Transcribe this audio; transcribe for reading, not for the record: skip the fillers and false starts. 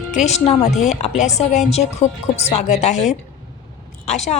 कृष्णामध्ये आपल्या सगळ्यांचे खूप खूप स्वागत आहे. आशा.